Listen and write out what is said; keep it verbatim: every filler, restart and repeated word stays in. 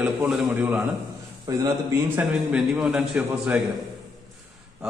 എളുപ്പമുള്ളൊരു മൊഡ്യൂളാണ്. അപ്പോൾ ഇതിനകത്ത് beams and bending moment and shear force diagram.